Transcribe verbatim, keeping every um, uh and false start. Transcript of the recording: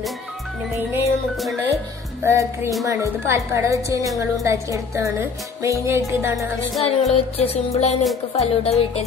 പിന്നെ മെയിനായി നമുക്ക് വേണ്ടത് ക്രീമാണ്. ഇത് പാൽപ്പാട വെച്ച് ഞങ്ങൾ ഉണ്ടാക്കിയെടുത്താണ്. മെയിനായിട്ട് ഇതാണ്. കാര്യങ്ങൾ വെച്ച് സിമ്പിളായി നിങ്ങൾക്ക് ഫലൂഡ വീട്ടിൽ.